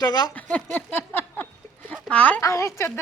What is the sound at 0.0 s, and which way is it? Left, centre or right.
Speech, left.